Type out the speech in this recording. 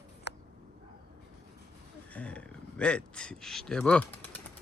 Evet, işte bu.